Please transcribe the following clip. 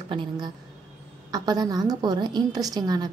பண்ணிடுங்க. அப்போ தான் நாங்கள் போகிற இன்ட்ரெஸ்டிங்கான.